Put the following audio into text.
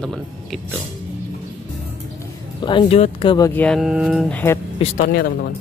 Teman-teman, gitu. Lanjut ke bagian head pistonnya teman-teman.